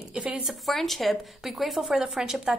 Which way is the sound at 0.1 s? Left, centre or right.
Centre.